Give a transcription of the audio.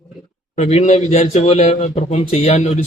പ്രവീണിനെ വിചാരിച്ച പോലെ പെർഫോം ചെയ്യാൻ ഒരു